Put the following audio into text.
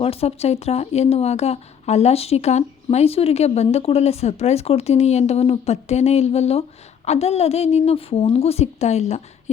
WhatsApp Chaitra ಎನ್ನುವಾಗ, ಅಲ್ಲ ಶ್ರೀಕಾಂತ್, ಮೈಸೂರಿಗೆ ಬಂದ ಕೂಡಲೇ ಸರ್ಪ್ರೈಸ್ ಕೊಡ್ತೀನಿ ಎಂದವನು ಪತ್ತೇನೇ ಇಲ್ವಲ್ಲೋ, ಅದಲ್ಲದೆ ನಿನ್ನ ಫೋನ್ಗೂ ಸಿಗ್ತಾ ಇಲ್ಲ.